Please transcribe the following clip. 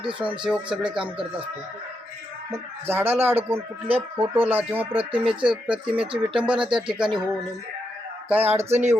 स्वयंसेवक सगळे काम करत असतो. मग झाडाला अडकून कुठल्या फोटोला किंवा प्रतिमेची विटंबना त्या ठिकाणी होऊ नये, काय अडचणी.